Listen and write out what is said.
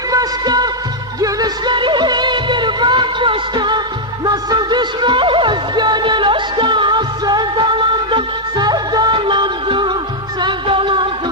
Başka, gülüşleri bir bambaşka. Nasıl düşmez gönül aşka? Sevdalandım, sevdalandım, sevdalandım.